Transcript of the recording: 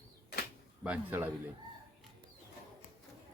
બાંધ ચડાવી લઈ.